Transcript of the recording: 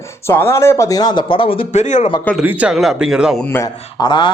So அதனாலே பார்த்தீங்கன்னா அந்த படம் வந்து பெரிய அளவு மக்கள் ரீச் ஆகலை அப்படிங்கிறது தான் உண்மை. ஆனால்